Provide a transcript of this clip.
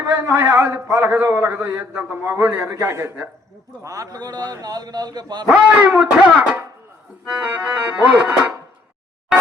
పలకదో వలకదో ఎద్దంత మగుడిని ఎర్రకాకైతే. పాటలు కూడా నాలుగు నాలుగు పాటలు. ముత్య. ఓ.